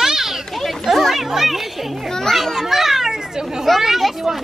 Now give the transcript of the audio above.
Still going.